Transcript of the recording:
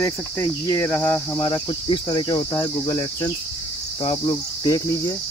देख सकते हैं ये रहा हमारा, कुछ इस तरह का होता है गूगल एडसेंस। तो आप लोग देख लीजिए।